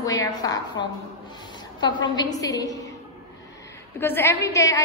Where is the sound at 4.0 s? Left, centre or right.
Centre.